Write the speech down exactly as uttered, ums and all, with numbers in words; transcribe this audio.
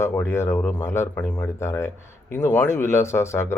ಒಡೆಯರ್ ಅವರು ಮಾಲಾರ್ಪಣೆ ಮಾಡಿದ್ದಾರೆ. ಇನ್ನು ವಾಣಿ ವಿಲಾಸ ಸಾಗರ.